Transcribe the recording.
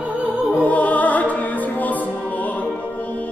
What is your sorrow?